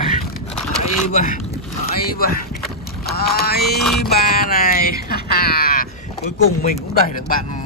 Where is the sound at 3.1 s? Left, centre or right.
Left.